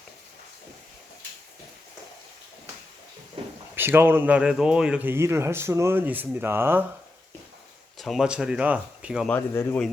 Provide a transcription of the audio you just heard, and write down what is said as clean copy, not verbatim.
비가 오는 날에도 이렇게 일을 할 수는 있습니다. 장마철이라 비가 많이 내리고.